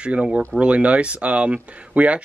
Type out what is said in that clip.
Going to work really nice. We actually